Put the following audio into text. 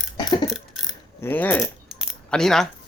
นี่อันนี้นะ